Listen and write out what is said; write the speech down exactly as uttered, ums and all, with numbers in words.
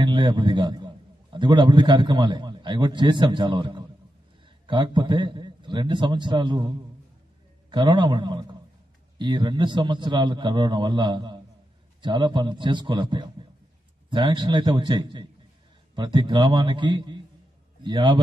లైన్లే అభివృద్ధి కాదు, అది కూడా అభివృద్ధి కార్యక్రమాలే, అవి కూడా చేశాం చాలా వరకు. కాకపోతే రెండు సంవత్సరాలు కరోనా ఉంది మనకు. ఈ రెండు సంవత్సరాలు కరోనా వల్ల చాలా పనులు చేసుకోలేకపోయాం. శాంక్షన్లు అయితే వచ్చాయి, ప్రతి గ్రామానికి యాభై.